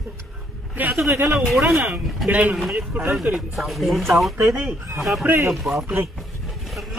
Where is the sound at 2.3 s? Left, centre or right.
Right.